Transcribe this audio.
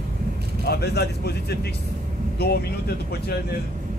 Aveți la dispoziție fix 2 minute după ce ne